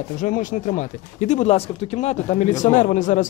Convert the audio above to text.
Вже можеш не тримати. Іди, будь ласка, в ту кімнату, там міліціонер, вони зараз.